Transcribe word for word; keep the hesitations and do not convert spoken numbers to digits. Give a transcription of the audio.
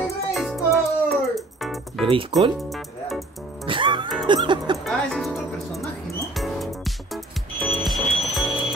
Grayskull. ¿Grayskull? Ah, ese es otro personaje, ¿no?